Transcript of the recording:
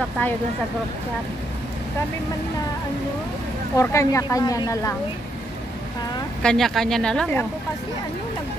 Tayo dun sa group chat. Kami man na ano. Or kanya-kanya na lang. Ha? Kanya-kanya na lang. Oh. Kasi ako kasi ano, nag